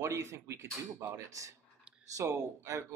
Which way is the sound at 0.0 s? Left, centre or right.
Right.